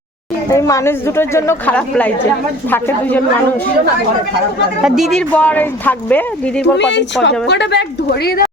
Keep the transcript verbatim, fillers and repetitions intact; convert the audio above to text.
এই মানুষ দুটোর জন্য খারাপ লাগছে, থাকে দুজন মানুষ। তা দিদির বর থাকবে, দিদির বর কদিন পর যাবে। সবকটা ব্যাগ ধরিয়ে দাও।